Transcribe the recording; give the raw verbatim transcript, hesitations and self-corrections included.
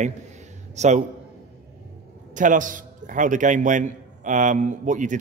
So tell us how the game went, um, what you did.